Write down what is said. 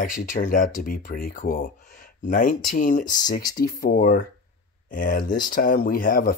Actually turned out to be pretty cool. 1964, and this time we have a